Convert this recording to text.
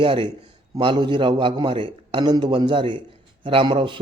Malojirao Waghmare, Anand Vanjare, Ramrao.